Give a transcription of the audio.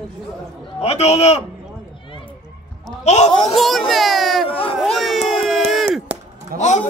Hadi oğlum. O gol be! Oy!